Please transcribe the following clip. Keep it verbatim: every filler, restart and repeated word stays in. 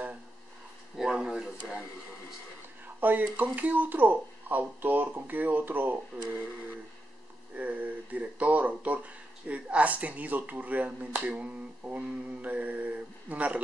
Era uno de los grandes Rubinstein. Oye, ¿con qué otro autor, con qué otro eh, eh, director, autor, eh, has tenido tú realmente un, un, eh, una relación?